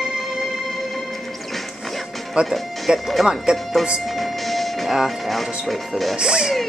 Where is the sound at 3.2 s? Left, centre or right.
Centre.